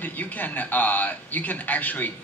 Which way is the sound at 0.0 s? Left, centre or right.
Left.